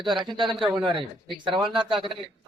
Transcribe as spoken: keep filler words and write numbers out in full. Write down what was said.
राशीन तालुक्यामध्ये होणार आहे. एक सर्वांनाच.